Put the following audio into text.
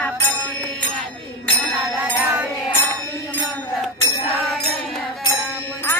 म्हणाला द्यावे हाती मग पूजा गणपती.